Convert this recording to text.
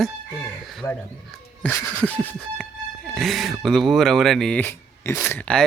ಬೇಡ. ಒಂದು ಪೂರ ಉರಣಿ.